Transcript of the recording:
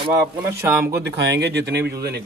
अब आपको ना शाम को दिखाएंगे जितने भी चूजे निकले।